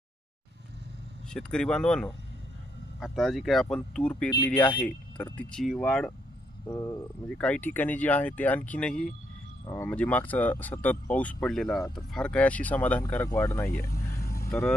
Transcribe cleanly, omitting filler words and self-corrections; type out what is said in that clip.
शेतकरी बांधवांनो, आता जी काही आपण तूर पेरलेली आहे तर तिची वाढ म्हणजे काही ठिकाणी जी आहे ते आणखीनही म्हणजे मागचा सतत पाऊस पडलेला तर फार काही अशी समाधानकारक वाढ नाही आहे. तर.